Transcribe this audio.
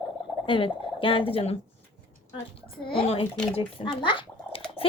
Evet, geldi canım. Attı. Onu ekleyeceksin. Allah.